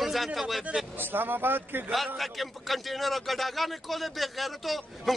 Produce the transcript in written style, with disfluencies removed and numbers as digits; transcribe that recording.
ځان ته وایي. اسلام آباد کې هلته کې کنټینر ګډاګانې کولې بې غیرتو.